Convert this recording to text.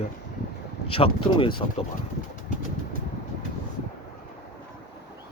Çaktırma hesapta bana.